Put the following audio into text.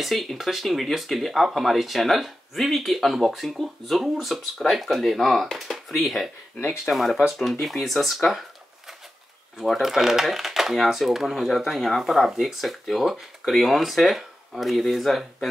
ऐसे ही interesting videos के लिए आप हमारे चैनल वीवी की अनबॉक्सिंग को जरूर सब्सक्राइब कर लेना, फ्री है। नेक्स्ट हमारे पास 20 पीसेस का वाटर कलर है, यहाँ से ओपन हो जाता है। यहाँ पर आप देख सकते हो क्रेयॉन्स है और इरेजर।